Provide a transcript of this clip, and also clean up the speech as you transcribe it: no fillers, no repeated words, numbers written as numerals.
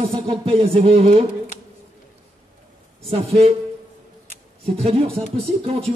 150 payes à 0 €. Ça fait... C'est très dur, c'est impossible. Comment tu